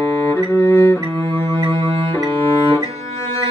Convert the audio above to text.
(no speech)